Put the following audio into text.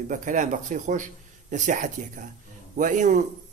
بكلام بقصي خوش نصيحتك. وإن.